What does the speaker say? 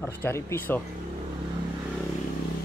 Harus cari pisau.